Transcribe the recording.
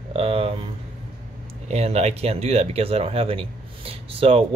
And I can't do that because I don't have any. So